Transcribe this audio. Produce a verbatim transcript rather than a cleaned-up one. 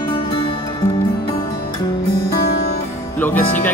Lo que sí que hay